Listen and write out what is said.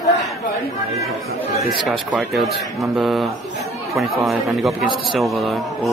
This guy's quite good. Number 25, and he got up against the Silva though.